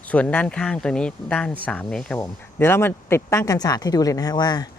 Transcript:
ส่วนด้านข้างตัวนี้ด้าน 3 เมตรครับผม เดี๋ยวเรามาติดตั้งกันศาสตร์ให้ดูเลยนะฮะว่า